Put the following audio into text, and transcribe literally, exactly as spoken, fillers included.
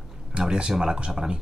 Habría sido mala cosa para mí.